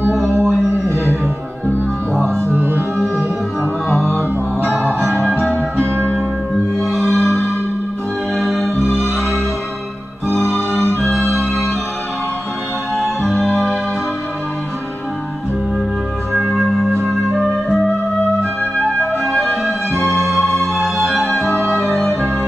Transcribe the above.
声を忘れたか。